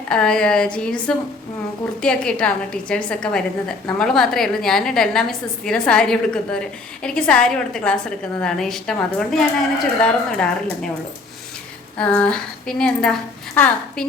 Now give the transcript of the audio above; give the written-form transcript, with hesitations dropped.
ജീൻസും കുർത്തിയൊക്കെ ഇട്ടാണ് ടീച്ചേഴ്സൊക്കെ വരുന്നത്. നമ്മൾ മാത്രമേ ഉള്ളൂ. ഞാൻ ഡെൽന മിസ് സ്ഥിരം സാരി ഉടുക്കുന്നവർ. എനിക്ക് സാരി ഉടുത്ത് ക്ലാസ് എടുക്കുന്നതാണ് ഇഷ്ടം. അതുകൊണ്ട് ഞാൻ അങ്ങനെ ചുരിദാറൊന്നും ഇടാറില്ലെന്നേ ഉള്ളൂ. പിന്നെ എന്താ, പിന്നെ.